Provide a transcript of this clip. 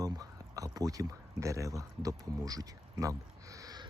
А потім дерева допоможуть нам.